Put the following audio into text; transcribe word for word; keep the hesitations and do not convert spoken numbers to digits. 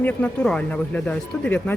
Як натуральна виглядає, сто дев'ятнадцять.